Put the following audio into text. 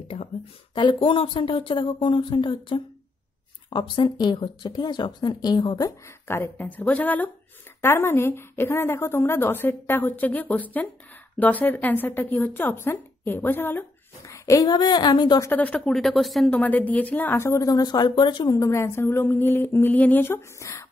এটা হবে। তাহলে কোন অপশানটা হচ্ছে দেখো, কোন অপশানটা হচ্ছে? অপশান এ হচ্ছে, ঠিক আছে, অপশান এ হবে কারেক্ট অ্যান্সার। বোঝা গেল? তার মানে এখানে দেখো তোমরা 10-এরটা হচ্ছে গিয়ে কোশ্চেন, 10-এর অ্যান্সারটা কি হচ্ছে? Option A. বোঝা গেল? এইভাবে আমি 10টা 10টা 20টা কোশ্চেন তোমাদের দিয়েছিলাম। আশা করি তোমরা সলভ করেছো এবং তোমরা অ্যান্সারগুলো মিলিয়ে নিয়েছো।